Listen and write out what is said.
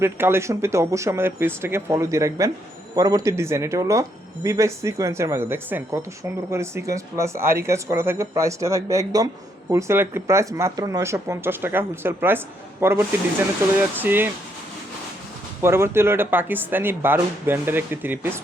Collection পেতে অবশ্যই আমাদের পেজটাকে ফলো দিয়ে রাখবেন। পরবর্তী ডিজাইন, এটা হলো বিবেক সিকোয়েন্সের মাঝে, দেখছেন কত সুন্দর করে সিকোয়েন্স প্লাস আরি কাজ করা থাকবে। প্রাইসটা থাকবে একদম হোলসেল একটি প্রাইস, মাত্র 950 টাকা হোলসেল প্রাইস। পরবর্তী ডিজাইনে চলে যাচ্ছি। পরবর্তী হলো এটা পাকিস্তানি বারুদ ব্র্যান্ডের একটি থ্রি পিস।